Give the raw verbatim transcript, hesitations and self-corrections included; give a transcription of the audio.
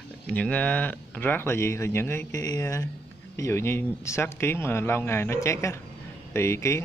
Những uh, rác là gì? Thì những cái, cái ví dụ như xác kiến mà lâu ngày nó chết á, thì kiến.